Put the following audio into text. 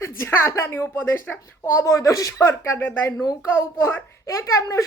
জ্বালানি উপদেষ্টা অবৈধ সরকারের দেয় নৌকা উপহার, এ কেমনে?